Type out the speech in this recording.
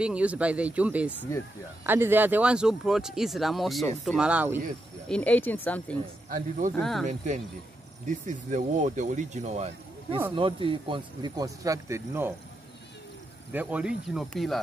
Being used by the Jumbes. Yes, yeah. And they are the ones who brought Islam also to Malawi. Yes, yeah. In 18 something. And it wasn't maintained. This is the wall, the original one. It's not reconstructed, no. The original pillar.